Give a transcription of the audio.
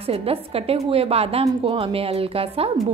से 10 कटे हुए बादाम को हमें हल्का सा।